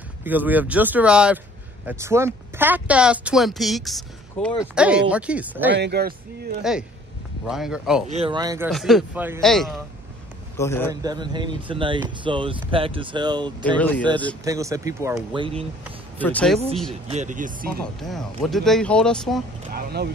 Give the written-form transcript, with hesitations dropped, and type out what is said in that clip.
Because we have just arrived at packed ass Twin Peaks. Of course, bro. Hey, Marquise. Hey. Ryan Garcia. Hey. Ryan Garcia. Oh. Yeah, Ryan Garcia fighting. Hey. Go ahead. Fighting Devin Haney tonight, so it's packed as hell. It really is. Tango said people are waiting for tables? Get seated. Yeah, to get seated. Oh, damn. What did they hold us on? I don't know.